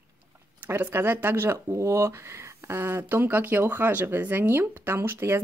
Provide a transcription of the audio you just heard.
рассказать также о том, как я ухаживаю за ним, потому что я